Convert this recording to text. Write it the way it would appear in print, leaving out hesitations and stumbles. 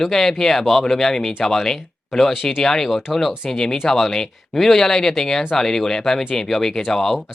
လူကန်ရဲ့ဖြစ်ရပ်အပေါ်ဘယ်လိုများမြင်မိကြပါသလဲ။ဘလို့အရှိတရားတွေကိုထုံးနှုတ်ဆင်ခြင်မိကြပါသလဲ။မိမိတို့ရလိုက်တဲ့သင်ခန်းစာလေးတွေကိုလည်းအပန်းမကြည့်ရင်ပြောပေးခဲ့ကြပါဦး။